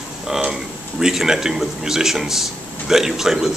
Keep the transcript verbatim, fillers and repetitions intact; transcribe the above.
Um, reconnecting with musicians that you played with.